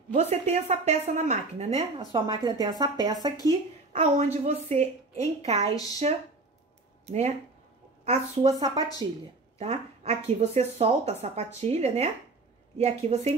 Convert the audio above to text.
Você tem essa peça na máquina, né? A sua máquina tem essa peça aqui, aonde você encaixa, né, a sua sapatilha, tá? Aqui você solta a sapatilha, né? E aqui você